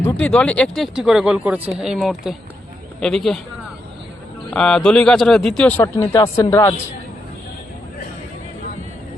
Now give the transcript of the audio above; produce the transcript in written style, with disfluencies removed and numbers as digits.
দুটি দলই একটি একটি করে গোল করেছে এই মুহূর্তে। এদিকে দলিগাছার হয়ে দ্বিতীয় শট নিতে আসছেন রাজ।